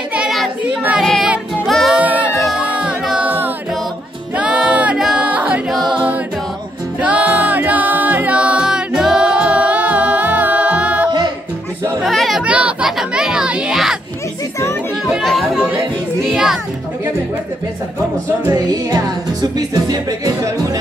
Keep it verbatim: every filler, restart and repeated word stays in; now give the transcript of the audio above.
Te lastimaré. No, no, no, no, no, no, no, no, no, no, no. Hey, me sobran letras, pero faltan melodías. Hiciste único te hablo de mis días. Aunque me cueste pensar cómo sonreía, supiste siempre que yo alguna.